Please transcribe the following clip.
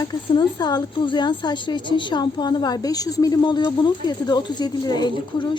Markasının sağlıklı uzayan saçları için şampuanı var. 500 milim oluyor. Bunun fiyatı da 37 lira 50 kuruş.